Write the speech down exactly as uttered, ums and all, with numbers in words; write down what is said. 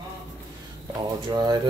All dried up.